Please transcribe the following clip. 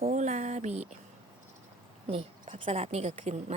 โคราบิ นี่ผักสลัดนี่ก็ขึ้นมา